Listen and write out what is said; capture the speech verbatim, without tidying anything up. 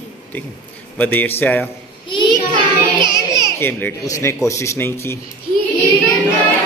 ठीक है। वह देर से आया। Came late. उसने कोशिश नहीं की।